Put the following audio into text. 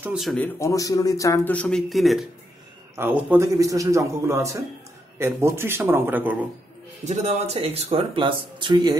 অষ্টম শ্রেণীর অনুশীলনী 4.3-এর উৎপাদকের বিশ্লেষণ যে অঙ্কগুলো আছে এর 32 নম্বর অঙ্কটা করব, যেটা দেওয়া আছে x square plus 3a।